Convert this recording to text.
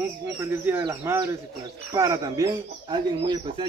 Un feliz Día de las Madres y pues para también alguien muy especial.